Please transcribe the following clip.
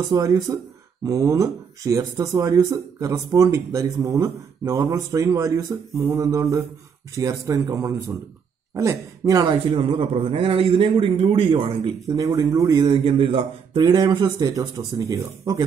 Values, മൂന്ന് shear stress values corresponding, that is മൂന്ന് normal strain values, മൂന്ന് എന്തുകൊണ്ട് shear strain components ഉണ്ട്, അല്ലേ? ഇങ്ങനെയാണ് ആക്ച്വലി നമ്മൾ റെപ്രസെന്റ്. അങ്ങനെയാണ് ഇതിനെയും കൂടി ഇൻക്ലൂഡ് ചെയ്യുവാണെങ്കിൽ, ഇതിനെയും കൂടി ഇൻക്ലൂഡ് ചെയ്ത് എനിക്ക് എന്ത് എഴുതാം? Three dimensional state of stress എനിക്ക് എഴുതാം. ഓക്കെ.